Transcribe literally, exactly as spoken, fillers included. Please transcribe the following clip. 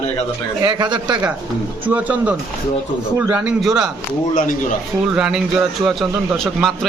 এক হাজার টাকা। এক হাজার টাকা। চুয়াচন্দন। চুয়াচন্দন। ফুল রানিং জোড়া। ফুল রানিং জোড়া। ফুল রানিং জোড়া চুয়াচন্দন দর্শক, মাত্র।